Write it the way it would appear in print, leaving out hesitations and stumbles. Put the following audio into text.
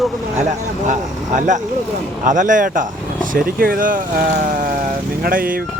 അല്ല, അല്ല, അതല്ല ചേട്ടാ, ശരിക്കും ഇത് നിങ്ങളുടെ ഈ